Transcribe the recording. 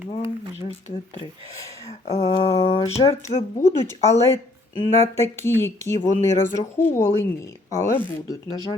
Два, жертви три. Жертви будуть, але на такі, які вони розраховували, ні. Але будуть, на жаль.